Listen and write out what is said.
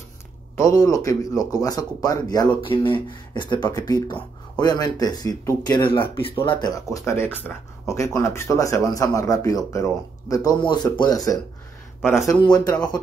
Todo lo que vas a ocupar ya lo tiene este paquetito. Obviamente, si tú quieres la pistola, te va a costar extra, ¿ok? Con la pistola se avanza más rápido, pero de todos modos se puede hacer. Para hacer un buen trabajo.